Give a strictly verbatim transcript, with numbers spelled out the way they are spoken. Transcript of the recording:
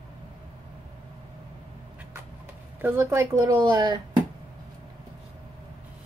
Those look like little, uh,